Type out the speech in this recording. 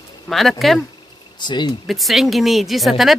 معانا بكام؟ 90. ب 90 جنيه. دي ستانات.